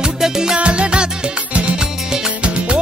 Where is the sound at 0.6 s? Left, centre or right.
Right.